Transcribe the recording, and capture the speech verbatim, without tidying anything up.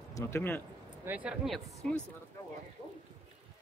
Но ты мне... Но я тебе... Нет, смысл разговора.